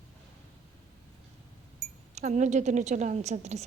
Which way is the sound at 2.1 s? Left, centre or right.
Right.